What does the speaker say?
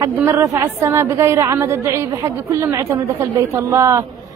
حق من رفع السماء بغير عمد، ادعي بحق كل معتمر دخل بيت الله.